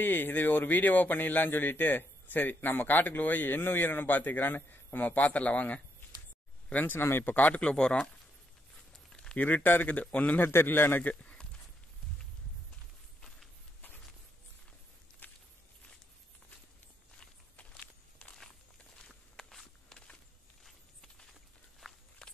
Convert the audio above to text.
இது ஒரு வீடியோவாக பண்ணிடலான்னு சொல்லிட்டு சரி நம்ம காட்டுக்குள்ளே போய் என்ன உயிரினம் பார்த்துக்கிறான்னு நம்ம பார்த்துடலாம் வாங்க. ஃப்ரெண்ட்ஸ், நம்ம இப்போ காட்டுக்குள்ளே போகிறோம். இருட்டாக இருக்குது, ஒன்றுமே தெரியல எனக்கு.